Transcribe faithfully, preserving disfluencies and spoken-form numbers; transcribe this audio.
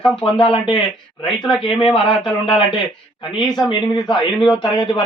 పొందాలంటే రైతులకు ఏమేమి అర్హతలు ఉండాలంటే కనీసం ఎనిమిది ఎనిమిదో తరగతి వరకు.